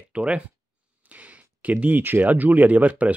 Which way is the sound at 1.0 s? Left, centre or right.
Right.